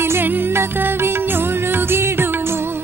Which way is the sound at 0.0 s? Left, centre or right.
Right.